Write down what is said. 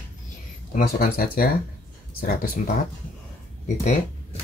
Kita masukkan saja 104 titik.